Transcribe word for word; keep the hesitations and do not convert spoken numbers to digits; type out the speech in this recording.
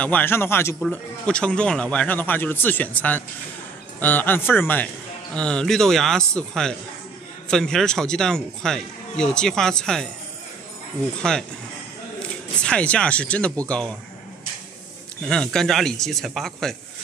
晚上的话就不不称重了，晚上的话就是自选餐，嗯、呃，按份儿卖。嗯、呃，绿豆芽四块，粉皮炒鸡蛋五块，有机花菜五块，菜价是真的不高啊。嗯，干炸里脊才八块。